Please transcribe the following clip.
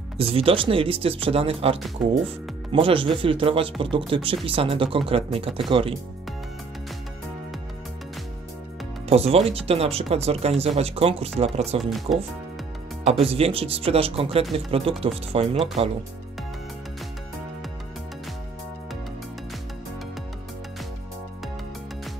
Z widocznej listy sprzedanych artykułów możesz wyfiltrować produkty przypisane do konkretnej kategorii. Pozwoli Ci to na przykład zorganizować konkurs dla pracowników, aby zwiększyć sprzedaż konkretnych produktów w Twoim lokalu.